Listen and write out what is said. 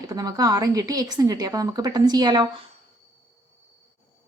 ഇപ്പം നമുക്ക് ആറും കിട്ടി, എക്സും കിട്ടി. അപ്പോൾ നമുക്ക് പെട്ടെന്ന് ചെയ്യാലോ.